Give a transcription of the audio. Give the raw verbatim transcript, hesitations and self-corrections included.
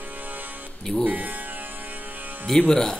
ನೀವು ದೇವರ.